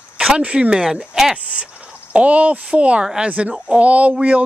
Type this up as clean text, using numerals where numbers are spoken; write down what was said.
Countryman S, ALL4 as an all-wheel